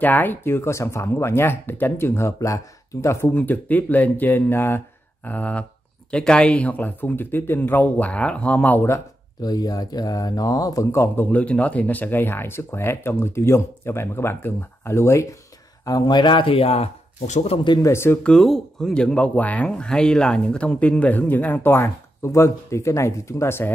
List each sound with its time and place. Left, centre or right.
0.0 s speech: left
3.3 s speech: left
9.4 s speech: left
10.9 s speech: left
11.3 s speech: centre; by 15.2 s left
15.8 s speech: left
17.8 s speech: left
18.2 s speech: centre; by 23.7 s left